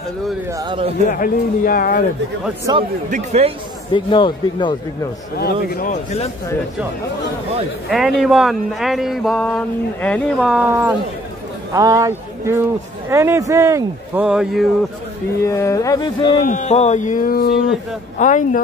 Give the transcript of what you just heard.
حلولي يا عرب. يا حليلي يا عرب. What's up, big face? Big nose, big nose, big nose. Big nose. كلمتها يا رجال. Anyone, anyone, anyone. I do anything for you, dear, everything for you. I know.